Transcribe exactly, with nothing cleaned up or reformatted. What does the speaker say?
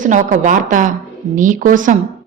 ఒక వార్త నీకోసం.